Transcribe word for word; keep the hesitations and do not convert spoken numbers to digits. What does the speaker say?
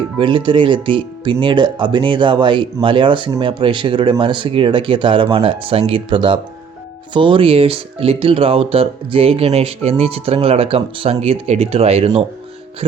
വെള്ളിത്തിരയിലെത്തി പിന്നീട് അഭിനേതാവായി മലയാള സിനിമാ പ്രേക്ഷകരുടെ മനസ്സ് കീഴടക്കിയ താരമാണ് Sangeeth Pratap. Four years, little Rawther, ജയ് ഗണേഷ് എന്നീ ചിത്രങ്ങളടക്കം സംഗീത് എഡിറ്ററായിരുന്നു.